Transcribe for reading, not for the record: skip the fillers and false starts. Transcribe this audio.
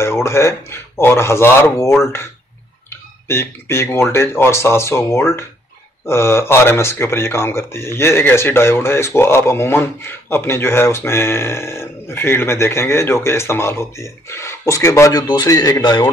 Diode है और 1000 volt peak voltage और 700 वोल्ट RMS के ऊपर ये काम करती है। ये एक ऐसी डायोड है, इसको आप अमूमन अपनी जो है उसमें फील्ड में देखेंगे जो कि इस्तेमाल होती है। उसके बाद जो दूसरी एक डायोड।